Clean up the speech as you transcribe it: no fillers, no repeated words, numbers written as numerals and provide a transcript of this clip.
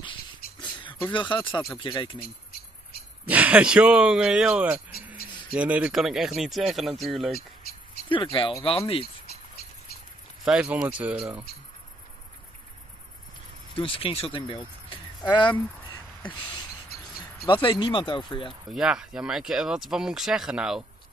Hoeveel geld staat er op je rekening? Ja, jongen, jongen. Ja, nee, dat kan ik echt niet zeggen natuurlijk. Tuurlijk wel, waarom niet? €500. Doe een screenshot in beeld. Wat weet niemand over je? Ja, maar wat moet ik zeggen nou?